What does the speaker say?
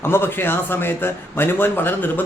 അമ്മ പക്ഷേ ആ സമയത്ത് മനുമോൻ വളരെ നിർബന്ധം.